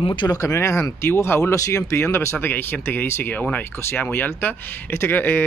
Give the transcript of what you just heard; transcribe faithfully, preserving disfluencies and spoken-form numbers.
Muchos de los camiones antiguos aún lo siguen pidiendo, a pesar de que hay gente que dice que es una viscosidad muy alta. Este eh,